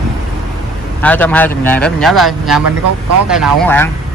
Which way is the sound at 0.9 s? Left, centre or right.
Centre.